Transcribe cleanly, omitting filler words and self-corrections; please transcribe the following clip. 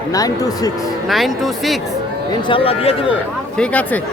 926। 926। ইনশাল্লাহ দিয়ে দিব। ঠিক আছে।